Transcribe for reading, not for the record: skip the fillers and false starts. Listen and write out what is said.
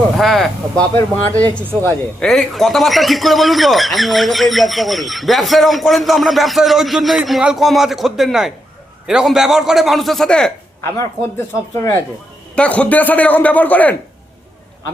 হ্যাঁ। বাপের বাঁটে যে চুষো কাজে। এই কথাবার্তা ঠিক করে বলুন তো। আমি ওই রকমই ব্যবসা করি। ব্যবসা এরকম করেন তো, আমরা ব্যবসায় ওই জন্যই মাল কম আছে, খদ্দের নাই। এরকম ব্যবহার করে মানুষের সাথে? আমার খদ্দের সবসময় আছে। তা খদ্দের সাথে এরকম ব্যবহার করেন?